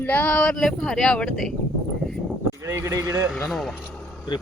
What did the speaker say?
वर लय भारी आवडते. इकडे इकडे इकडे.